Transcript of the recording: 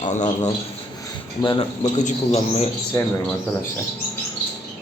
Allah Allah. Ben bakıcı kullanmayı sevmiyorum arkadaşlar.